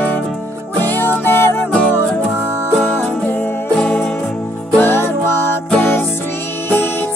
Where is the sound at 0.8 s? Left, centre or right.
Left.